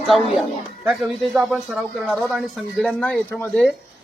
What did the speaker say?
जाऊया. त्या कवितेचा आपण सराव करणार आहोत आणि सगळ्यांना याच्यामध्ये.